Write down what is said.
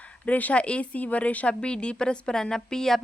रेषा AC व रेषा BD परस्परांना P या.